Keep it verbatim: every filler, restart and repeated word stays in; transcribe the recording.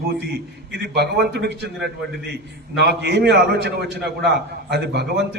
విభూతి, ఇది భగవంతుడికి చెందినటువంటిది. నాకు ఏమి ఆలోచన వచ్చినా కూడా అది భగవంతుని.